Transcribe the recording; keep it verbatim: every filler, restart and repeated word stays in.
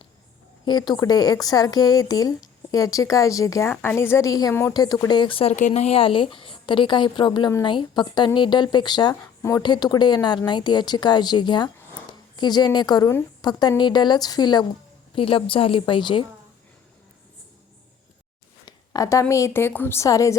हे तुकडे एकसारखे येतील याची काळजी घ्या आणि जरी हे मोठे तुकडे एकसारखे नाही आले तरी काही प्रॉब्लेम नाही, फक्त नीडलपेक्षा मोठे तुकडे येणार नाहीत याची काळजी घ्या, की जेणेकरून फक्त नीडलच fill up fill up झाली पाहिजे. आता मी इथे खूप सारे.